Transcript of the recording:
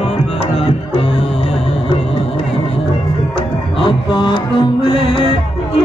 Apa kowe?